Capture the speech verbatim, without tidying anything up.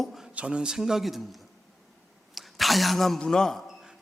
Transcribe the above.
저는 생각이 듭니다. 다양한 문화,